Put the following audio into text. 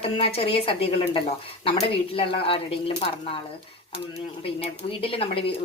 ചെറിയ സദ്യകളുണ്ടല്ലോ, നമ്മുടെ വീട്ടിലുള്ള ആരുടെയെങ്കിലും പിറന്നാൾ, പിന്നെ വീട്ടിൽ നമ്മൾ.